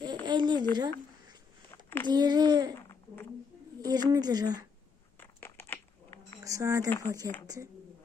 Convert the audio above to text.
50 lira. Diğeri 20 lira. Sade paketti.